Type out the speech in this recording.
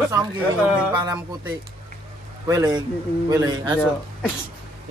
Som ki min palam kuti. Kowe le, ayo.